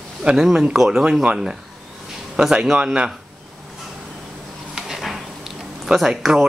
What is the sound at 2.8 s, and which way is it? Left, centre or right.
Speech, centre.